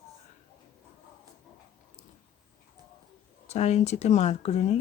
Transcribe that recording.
4 ইঞ্চিতে মার্ক করে নিই।